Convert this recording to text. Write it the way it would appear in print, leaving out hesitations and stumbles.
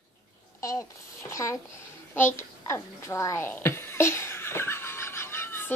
It's kind of like a body.